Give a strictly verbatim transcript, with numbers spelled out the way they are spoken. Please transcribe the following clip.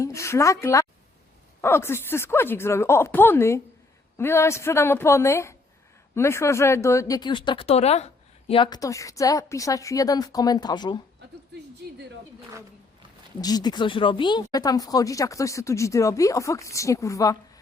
Szlak, la... O, ktoś tu składzik zrobił. O, opony! Wiem, sprzedam opony. Myślę, że do jakiegoś traktora. Jak ktoś chce, pisać jeden w komentarzu. A tu ktoś dzidy robi. Dzidy robi. Dzidy ktoś robi? Tam wchodzić, a ktoś sobie tu dzidy robi? O, faktycznie, kurwa.